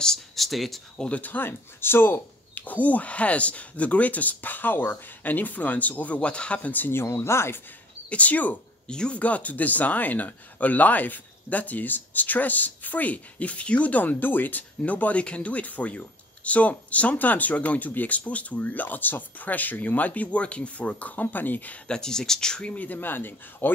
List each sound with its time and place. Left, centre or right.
0.4 s speech: centre
0.9 s speech: left
1.2 s speech: left
6.7 s speech: left
8.1 s speech: left
8.8 s speech: centre
9.2 s speech: left
21.8 s speech: centre
22.8 s speech: left